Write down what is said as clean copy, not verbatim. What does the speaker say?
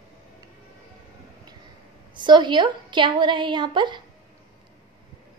So here क्या हो रहा है यहाँ पर?